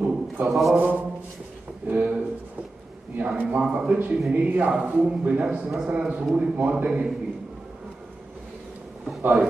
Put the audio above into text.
كطلبه يعني ما أعتقدش ان هي هتكون بنفس مثلا سهولة مواد تانية كتير. طيب.